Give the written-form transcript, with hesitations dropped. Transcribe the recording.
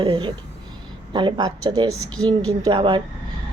লাগে, নাহলে বাচ্চাদের স্কিন কিন্তু আবার।